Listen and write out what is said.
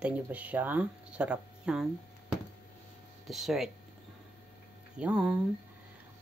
Kita niyo ba siya? Sarap yan. Dessert. Yan.